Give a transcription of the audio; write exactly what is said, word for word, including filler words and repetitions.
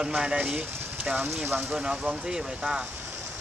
ต้นไม้ได้ดี แต่ว่ามีบางต้นเอาฟองซี่ไปตา